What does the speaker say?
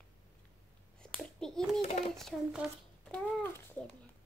Seperti ini guys contoh terakhirnya.